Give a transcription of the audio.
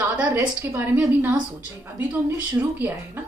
ज्यादा रेस्ट के बारे में अभी ना सोचें, अभी तो हमने शुरू किया है ना।